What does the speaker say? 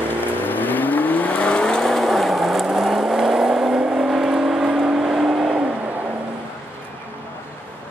(no speech)